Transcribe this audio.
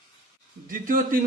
দ্বিতীয় 3।